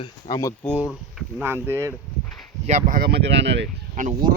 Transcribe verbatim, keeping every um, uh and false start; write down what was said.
अहमदपूर, नांदेड या भागामध्ये राहणार आहे. आणि उर.